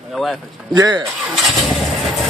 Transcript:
They'll laugh at you. Yeah.